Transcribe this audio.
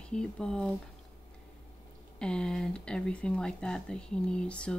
Heat bulb and everything like that that he needs. So